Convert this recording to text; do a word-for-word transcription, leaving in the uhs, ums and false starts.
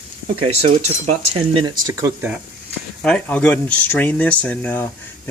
Okay, so it took about ten minutes to cook that. All right, I'll go ahead and strain this, and uh,